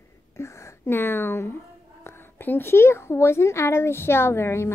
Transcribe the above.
Now, Pinchy wasn't out of his shell very much.